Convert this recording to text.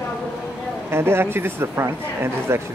And then actually this is the front, and this is actually